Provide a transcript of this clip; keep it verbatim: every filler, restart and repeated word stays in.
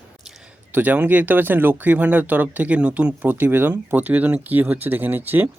তো যেমন কি দেখতে পাচ্ছেন, লক্ষ্মী ভাণ্ডার তরফ থেকে নতুন প্রতিবেদন। প্রতিবেদনে কী হচ্ছে দেখে নিচ্ছি।